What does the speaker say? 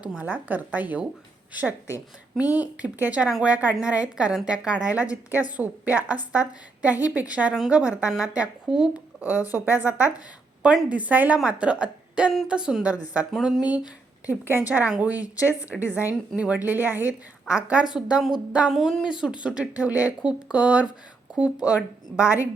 तुम्हाला करता येऊ शकते. मी ठिपक्याच्या रांगोळ्या काढणार आहेत, कारण त्या काढायला जितक्या सोप्या असतात त्याहीपेक्षा रंग भरताना त्या खूप सोप्या जातात, पण दिसायला मात्र अत्यंत सुंदर दिसतात. म्हणून मी ठिपक्यांच्या रांगोळीचेच डिझाईन निवडलेले आहेत. आकारसुद्धा मुद्दामून मी सुटसुटीत ठेवले आहे, खूप कर्व, खूप बारीक.